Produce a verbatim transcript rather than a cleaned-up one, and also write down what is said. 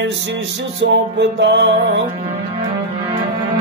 શીશ સોંપતા.